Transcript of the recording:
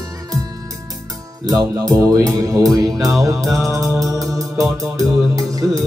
Lòng bồi hồi nao nao con đường xưa.